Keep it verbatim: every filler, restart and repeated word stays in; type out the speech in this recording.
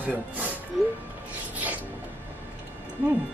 보세요. 음.